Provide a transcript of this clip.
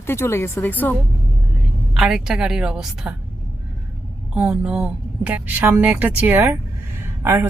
চলে গেছে, দেখছো? আরেকটা গাড়ির অবস্থা। ও নো, সামনে একটা চেয়ার আর।